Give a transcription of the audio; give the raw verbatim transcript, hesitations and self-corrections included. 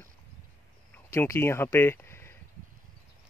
क्योंकि यहाँ पे।